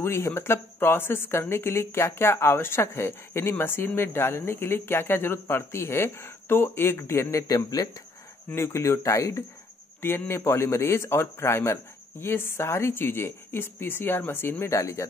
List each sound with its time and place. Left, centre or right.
0.0 s speech: left
7.4 s speech: left
8.5 s speech: left
10.0 s speech: left